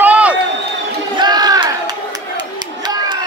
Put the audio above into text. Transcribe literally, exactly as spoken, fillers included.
Yeah!